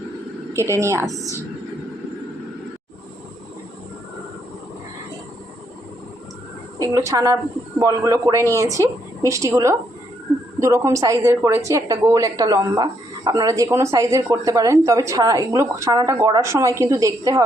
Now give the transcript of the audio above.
কেটে নিয়ে আসছি। এগুলো ছানার বলগুলো করে নিয়েছি। মিষ্টিগুলো দুরকম সাইজের করেছি, একটা গোল একটা লম্বা। আপনারা যে কোনো সাইজের করতে পারেন, তবে এগুলো ছানাটা গড়ার সময় কিন্তু দেখতে হবে।